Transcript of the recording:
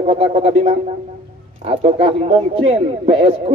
Kota Bima, ataukah mungkin PSQ?